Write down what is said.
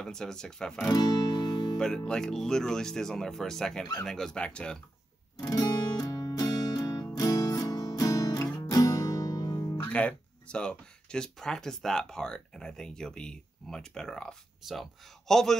7, 7, 6, 5, 5. But it like literally stays on there for a second and then goes back to. Okay, so just practice that part and I think you'll be much better off. So hopefully.